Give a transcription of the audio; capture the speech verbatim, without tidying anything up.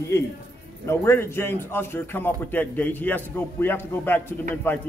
E. Now, where did James Ussher come up with that date? He has to go. We have to go back to the Memphite.